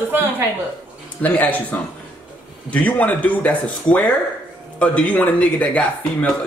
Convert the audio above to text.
The sun came up. Let me ask you something. Do you want a dude that's a square, or do you want a nigga that got females?